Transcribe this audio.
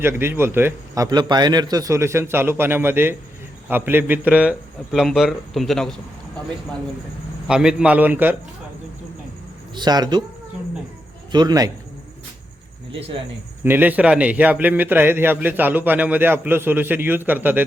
जगदीश बोलतोय. आपलं पायोनियरचं सोल्युशन चालू पाण्यामध्ये आपले मित्र प्लंबर, तुमचं नाव कसं? अमित मालवणकर. अमित मालवणकर, शार्दूक चूरनाईक, निलेश राणे. निलेश राणे हे आपले मित्र आहेत. हे आपले चालू पाण्यामध्ये आपलं सोल्युशन यूज करतात आहेत.